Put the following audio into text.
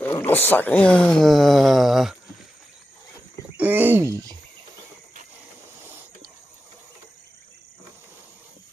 Besarnya. Ih.